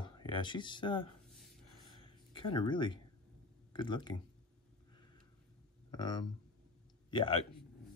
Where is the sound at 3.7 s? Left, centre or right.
Centre.